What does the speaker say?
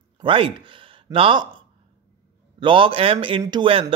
Right? Now log m into n.